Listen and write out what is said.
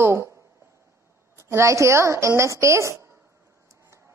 Right here in the space.